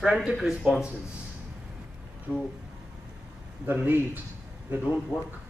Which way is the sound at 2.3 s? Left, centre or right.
Right.